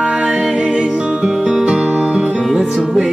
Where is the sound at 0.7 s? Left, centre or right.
Right.